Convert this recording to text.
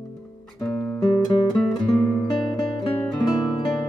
(no speech)